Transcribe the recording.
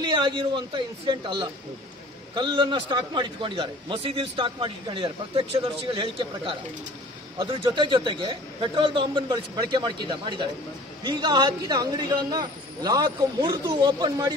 ಇಲ್ಲಿ ಆಗಿರುವಂತ ಇನ್ಸಿಡೆಂಟ್ ಅಲ್ಲ. ಕಲ್ಲನ್ನ ಸ್ಟಾಕ್ ಮಾಡಿ ಇಟ್ಕೊಂಡಿದ್ದಾರೆ, ಮಸೀದಿಲಿ ಸ್ಟಾಕ್ ಮಾಡಿ ಇಟ್ಕೊಂಡಿದ್ದಾರೆ ಪ್ರತ್ಯಕ್ಷದರ್ಶಿಗಳ ಹೇಳಿಕೆ ಪ್ರಕಾರ. ಅದ್ರ ಜೊತೆ ಜೊತೆಗೆ ಪೆಟ್ರೋಲ್ ಬಾಂಬ್ ಬಳಕೆ ಮಾಡಿದ್ದಾರೆ. ಬೀಗ ಹಾಕಿದ ಅಂಗಡಿಗಳನ್ನ ಲಾಕ್ ಮುರಿದು ಓಪನ್ ಮಾಡಿ.